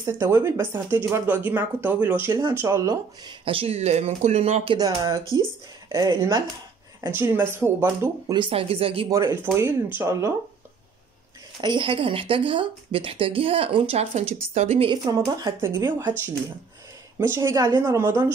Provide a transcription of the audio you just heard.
التوابل بس هبتدي برضو أجيب معاكم التوابل واشيلها ان شاء الله. هشيل من كل نوع كده كيس. الملح هنشيل المسحوق برضو، ولسه عايزه أجيب ورق الفويل ان شاء الله. اي حاجة هنحتاجها بتحتاجيها وانت عارفه انت بتستخدمي إيه في رمضان هتجيبيها وهتشيليها. مش هيجي علينا رمضان.